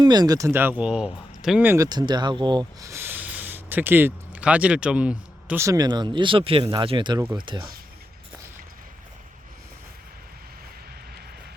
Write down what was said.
등면 같은 데 하고 특히 가지를 좀 두으면은 일소 피해는 나중에 들어올 것 같아요.